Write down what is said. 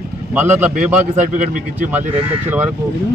మళ్ళీ అట్లా బేబాకి సర్టిఫికేట్ మీకు ఇచ్చి మళ్ళీ 2 లక్షల వరకు.